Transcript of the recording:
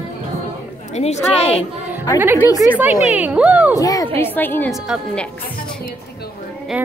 And there's Jay. I'm gonna do Grease Lightning! Woo! Yeah, Grease Lightning is up next. And